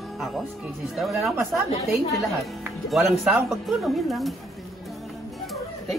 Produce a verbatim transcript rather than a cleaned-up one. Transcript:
Ako, kay sister, wala na akong masabi. Thank you lahat. Walang sawang pagtulong, yun lang. Thank